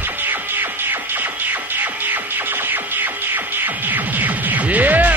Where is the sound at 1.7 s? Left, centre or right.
Right.